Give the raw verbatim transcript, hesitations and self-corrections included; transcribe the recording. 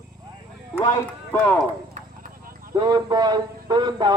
White ball. दोन ball दोन धावा.